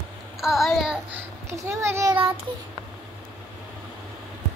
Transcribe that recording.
और कितने बजे रात के?